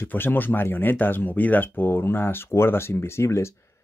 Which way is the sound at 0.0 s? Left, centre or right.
Left.